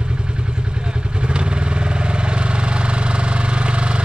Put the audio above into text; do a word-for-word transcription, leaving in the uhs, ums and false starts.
(no speech)